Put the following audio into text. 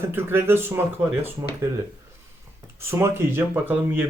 Türklerde sumak var ya, sumak derler. Sumak yiyeceğim. Bakalım.